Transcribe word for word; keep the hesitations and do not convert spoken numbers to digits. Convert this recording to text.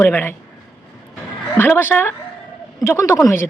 করে বেড়ায়। ভালোবাসা যখন তখন হয়ে যেত।